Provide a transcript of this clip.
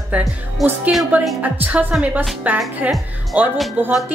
है। उसके ऊपर एक अच्छा सा मेरे पास पैक है और वो बहुत ही।